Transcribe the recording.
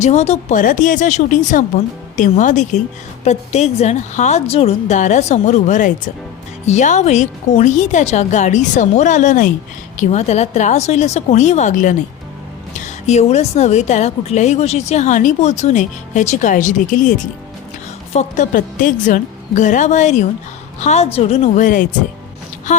जेव्हा तो परत यायचा शूटिंग संपून, तेव्हा देखील प्रत्येकजण हात जोडून दारासमोर उभं राहायचं. यावेळी कोणीही त्याच्या गाडी समोर आलं नाही किंवा त्याला त्रास होईल असं कोणीही वागलं नाही. एवढंच नव्हे, त्याला कुठल्याही गोष्टीची हानी पोचू नये ह्याची काळजी देखील घेतली. फक्त प्रत्येकजण घराबाहेर येऊन हात जोडून उभे राहायचे. हा.